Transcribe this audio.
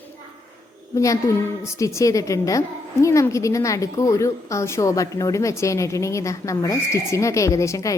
അപ്പോൾ ഞാൻ സ്റ്റിച്ച് ചെയ്തിട്ടുണ്ട്. ഇനി നമുക്കിതിന്റെ നടുക്ക് ഒരു ഷോ ബട്ടണോടും വെച്ച് കഴിഞ്ഞിട്ടുണ്ടെങ്കിൽ ഇതാ നമ്മുടെ സ്റ്റിച്ചിങ് ഒക്കെ ഏകദേശം.